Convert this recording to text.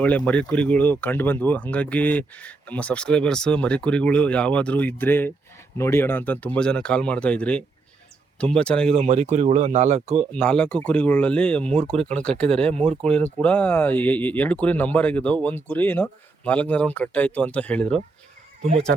ಒಳ್ಳೆ ಮರಿ ಕುರಿಗಳು ಕಂಡು ಬಂದವು. ಹಾಗಾಗಿ ನಮ್ಮ ಸಬ್ಸ್ಕ್ರೈಬರ್ಸ್ ಮರಿ ಕುರಿಗಳು ಯಾವಾದರೂ ಇದ್ದರೆ ನೋಡಿ ಅಣ್ಣ ಅಂತ ತುಂಬ ಜನ ಕಾಲ್ ಮಾಡ್ತಾ ಇದ್ರಿ. ತುಂಬ ಚೆನ್ನಾಗಿದೆ ಮರಿ ಕುರಿಗಳು. ನಾಲ್ಕು ಕುರಿಗಳಲ್ಲಿ ಮೂರು ಕುರಿ ಕಣಕ್ಕೆ ಹಾಕಿದ್ದಾರೆ. ಮೂರು ಕುರಿನೂ ಕೂಡ ಎರಡು ಕುರಿ ನಂಬರ್ ಆಗಿದ್ದವು. ಒಂದು ಕುರಿ ಏನೋ ನಾಲ್ಕನೇ ರೌಂಡ್ ಕಟ್ಟಾಯಿತು ಅಂತ ಹೇಳಿದರು. ತುಂಬ ಚೆನ್ನಾಗಿ.